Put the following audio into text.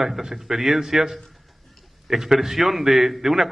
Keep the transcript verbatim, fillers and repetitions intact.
De estas experiencias, expresión de, de una